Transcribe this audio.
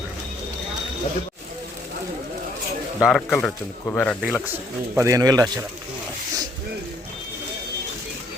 Dark colour వచ్చింది Kubera deluxe, 15,000 రాశారు.